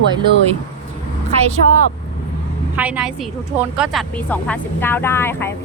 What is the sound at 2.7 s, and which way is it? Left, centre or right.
A woman's voice, centre.